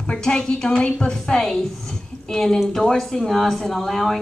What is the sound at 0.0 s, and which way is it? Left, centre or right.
A woman's voice, centre.